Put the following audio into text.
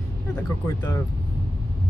Это какой-то.